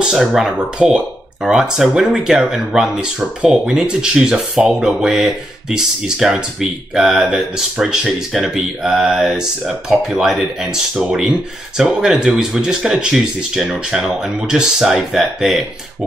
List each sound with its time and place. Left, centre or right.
0.0 s speech: centre